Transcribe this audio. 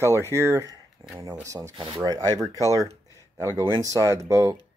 Color here, I know the sun's kind of bright, ivory color. That'll go inside the boat.